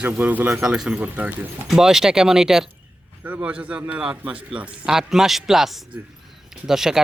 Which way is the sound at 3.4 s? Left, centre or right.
Centre.